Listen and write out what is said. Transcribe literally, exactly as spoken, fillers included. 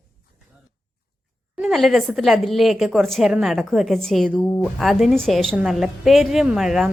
പിന്നെ നല്ല രസത്തിൽ അതിലേക്ക് കുറച്ച് നേരം നടക്കുകയൊക്കെ ചെയ്തു. അതിന് ശേഷം നല്ല പെരുമഴ.